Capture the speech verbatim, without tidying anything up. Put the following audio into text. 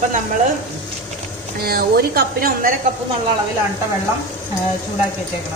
അപ്പം നമ്മൾ ഒരു കപ്പിന് ഒന്നര കപ്പ് എന്നുള്ള അളവിലാണ് കേട്ടോ വെള്ളം ചൂടാക്കി വെച്ചേക്കുന്നത്.